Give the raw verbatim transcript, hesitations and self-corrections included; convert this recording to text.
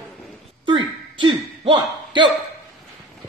Three, two, one, go!